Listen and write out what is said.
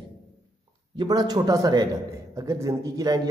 ये बड़ा छोटा सा रह जाता है। अगर ज़िंदगी की लाइन।